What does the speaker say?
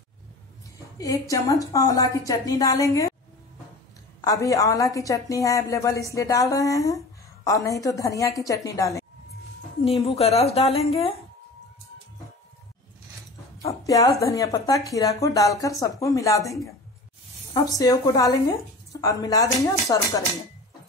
1 चम्मच आंवला की चटनी डालेंगे। अभी आंवला की चटनी है अवेलेबल इसलिए डाल रहे हैं, और नहीं तो धनिया की चटनी डालेंगे। नींबू का रस डालेंगे। अब प्याज, धनिया पत्ता, खीरा को डालकर सबको मिला देंगे। अब सेव को डालेंगे और मिला देंगे और सर्व करेंगे।